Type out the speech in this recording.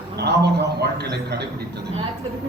Abraham வாழ்க்கையில கடைபிடித்தது.